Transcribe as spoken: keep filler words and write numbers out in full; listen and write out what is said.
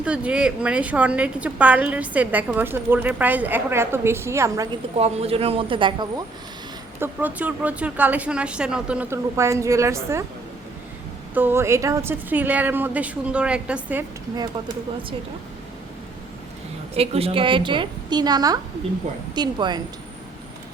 তো যে মানে স্বর্ণের কিছু পার্লের সেট দেখাবো। আসলে গোল্ডের প্রাইস এখন এত বেশি, আমরা কিন্তু কম ওজনের মধ্যে দেখাবো। তো প্রচুর প্রচুর কালেকশন আসছে নতুন নতুন রূপায়ণ জুয়েলার্সে। তো এটা হচ্ছে থ্রি লেয়ারের মধ্যে সুন্দর একটা সেট। ভাইয়া, কতটুকু আছে এটা? একুশ ক্যারেটের, তিন আনা তিন পয়েন্ট। তিন পয়েন্ট।